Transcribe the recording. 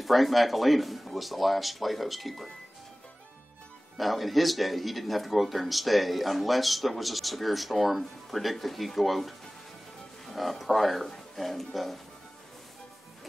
Frank McAleenan was the last lighthouse keeper. Now, in his day, he didn't have to go out there and stay unless there was a severe storm predicted. He'd go out prior and